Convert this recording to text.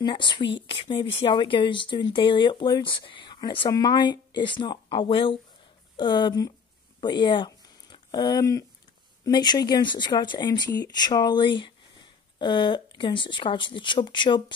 Next week, maybe see how it goes doing daily uploads. And it's a might, it's not I will. But yeah. Make sure you go and subscribe to AMC Charlie. Go and subscribe to the Chub Chubs.